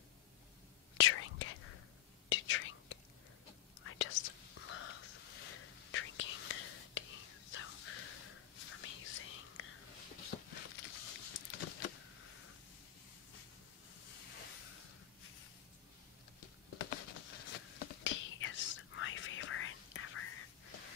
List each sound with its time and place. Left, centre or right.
0.9 s whispering: left
14.0 s a sound: left
16.3 s patter: left